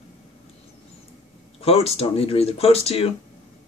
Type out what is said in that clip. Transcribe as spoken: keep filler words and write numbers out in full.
Quotes, don't need to read the quotes to you.